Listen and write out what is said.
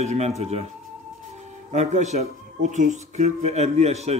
Ercüment Hoca. Arkadaşlar 30, 40 ve 50 yaşlar.